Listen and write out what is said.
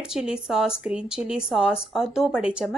Chilli sauce, green chilli sauce और 2 बड़े चम्मच।